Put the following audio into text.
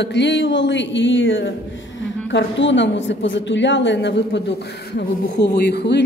Заклеювали і картоном це позатуляли на випадок вибухової хвилі.